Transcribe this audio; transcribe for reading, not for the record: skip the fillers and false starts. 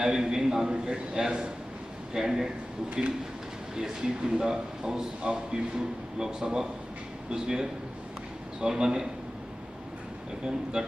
Having been nominated as candidate to fill a seat in the House of People, Lok Sabha, do swear solemnly affirm that.